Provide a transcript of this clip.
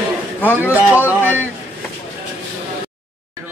Congress party.